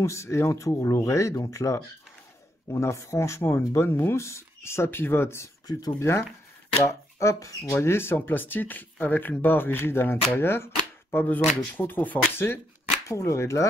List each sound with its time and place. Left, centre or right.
0.0 s speech: left
5.7 s speech: left
5.9 s speech: left
7.7 s speech: left
13.1 s speech: left